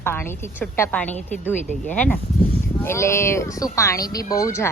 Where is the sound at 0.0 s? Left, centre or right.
Centre.